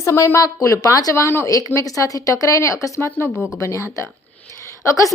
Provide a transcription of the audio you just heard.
સમયમાં કુલ પાંચ વાહનો એકમેક સાથે ટકરાઈને અકસ્માતનો ભોગ બન્યા હતા.